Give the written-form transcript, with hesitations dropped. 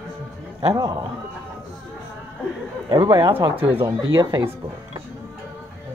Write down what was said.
At all. Everybody I talk to is on via Facebook.